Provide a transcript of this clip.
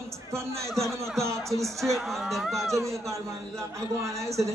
From night and them talk to the straight man them, because Jamaican man I go on I say.